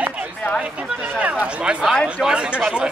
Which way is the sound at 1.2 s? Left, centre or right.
Centre.